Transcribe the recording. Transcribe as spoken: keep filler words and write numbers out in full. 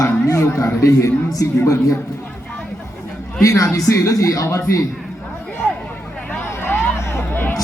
มีโอกาสได้เห็นสิ่งที่เบิ้ลเฮ็ด พี่นาพี่ซื้อหรือสิเอาบัตรฟรี